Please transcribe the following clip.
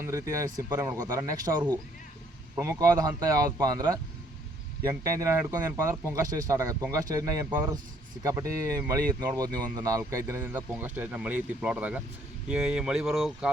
ಒಂದು ರೀತಿ ಸಿಂಪರಣೆ ಮಾಡ್ಕೋತಾರೆ. ನೆಕ್ಸ್ಟ್ ಅವ್ರು ಪ್ರಮುಖವಾದ ಹಂತ ಯಾವ್ದಪ್ಪ ಅಂದ್ರೆ 8ನೇ ದಿನ ಹಿಡ್ಕೊಂಡು ಏನಪ್ಪ ಅಂದ್ರೆ ಪೊಂಗ ಸ್ಟೇಜ್ ಸ್ಟಾರ್ಟ್ ಆಗುತ್ತೆ. ಪೊಂಗ ಸ್ಟೇಜ್ನಾಗ ಏನಪ್ಪ ಅಂದ್ರೆ ಸಿಕ್ಕಾಪಟ್ಟೆ ಮಳೆ ಐತಿ, ನೋಡ್ಬೋದು ನೀವು. ಒಂದು 4-5 ದಿನದಿಂದ ಪೊಂಗ ಸ್ಟೇಜ್ನಾಗ ಮಳೆ ಐತಿ ಪ್ಲಾಟ್ದಾಗ. ಈ ಮಳೆ ಬರೋ ಕಾಲ.